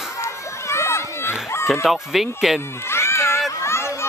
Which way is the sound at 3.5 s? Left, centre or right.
Left.